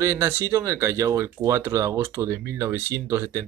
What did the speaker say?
Nacido en el Callao el 4 de agosto de 1970.